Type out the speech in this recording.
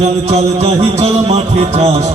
চল যাহি চল মাঠে চাষ।